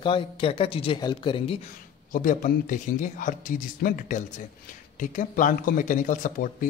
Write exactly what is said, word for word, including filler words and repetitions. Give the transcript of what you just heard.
क्या क्या चीज़ें हेल्प करेंगी वो भी अपन देखेंगे, हर चीज़ इसमें डिटेल से, ठीक है। प्लांट को मैकेनिकल सपोर्ट भी।